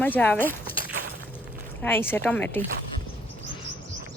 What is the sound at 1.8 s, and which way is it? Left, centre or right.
Speech, centre.